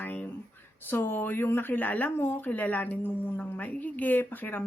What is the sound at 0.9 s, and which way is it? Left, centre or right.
A woman's voice, left.